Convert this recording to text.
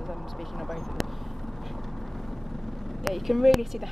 I'm speaking of both of them. Yeah, you can really see the